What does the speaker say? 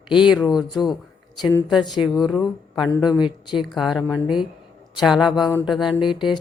ఈరోజు చింత చిగురు పండు మిర్చి కారం అండి. చాలా బాగుంటుందండి టేస్ట్.